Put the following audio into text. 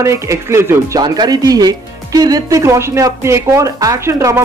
ने एक एक्सक्लूसिव जानकारी दी है कि ऋतिक रोशन ने अपनी एक और एक्शन ड्रामा।